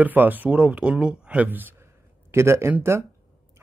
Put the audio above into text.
ترفع الصورة وبتقول له حفظ. كده انت.